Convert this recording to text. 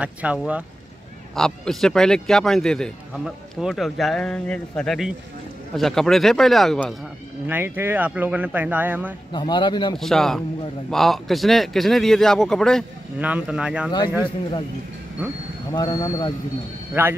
अच्छा हुआ। आप इससे पहले क्या पहनते थे? हम कोट और फदरी। अच्छा, कपड़े थे पहले आपके पास? नहीं थे, आप लोगों ने पहनाए हमें। हमारा भी नाम। अच्छा, किसने किसने दिए थे आपको कपड़े? नाम तो ना जानते। राजवीर सिंह राजवीर। हमारा नाम राजवीर। राज।